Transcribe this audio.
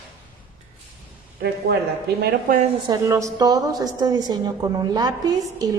Recuerda, primero puedes hacerlos todos este diseño con un lápiz y